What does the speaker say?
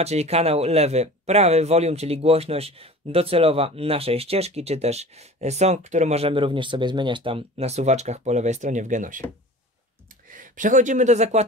Czyli kanał lewy, prawy, volume, czyli głośność docelowa naszej ścieżki, czy też song, który możemy również sobie zmieniać tam na suwaczkach po lewej stronie w Genosie. Przechodzimy do zakładki.